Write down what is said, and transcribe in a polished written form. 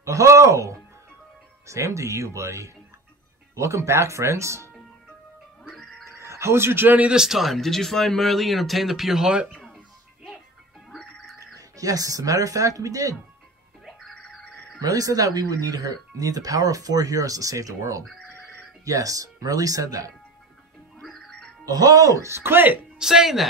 Oh! Same to you, buddy. Welcome back, friends. How was your journey this time? Did you find Merlee and obtain the pure heart? Yes, as a matter of fact, we did. Merlee said that we would need the power of four heroes to save the world. Yes, Merlee said that. Oh, quit saying that!